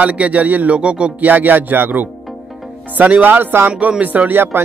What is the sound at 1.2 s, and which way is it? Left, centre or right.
Speech, right.